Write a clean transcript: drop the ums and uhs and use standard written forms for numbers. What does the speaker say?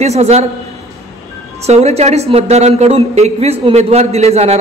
32,044 मतदारांकडून 21 उमेदवार दिले जाणार.